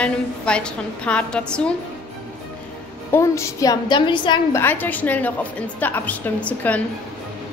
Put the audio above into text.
Einem weiteren Part dazu. Und ja, dann würde ich sagen, beeilt euch schnell noch auf Insta abstimmen zu können.